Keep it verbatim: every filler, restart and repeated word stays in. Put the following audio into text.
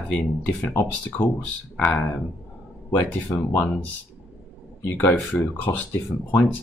Having different obstacles, um, where different ones you go through cost different points.